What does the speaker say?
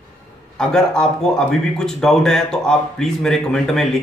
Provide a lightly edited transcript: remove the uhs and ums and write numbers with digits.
अगर आपको अभी भी कुछ डाउट है तो आप प्लीज़ मेरे कमेंट में लिख।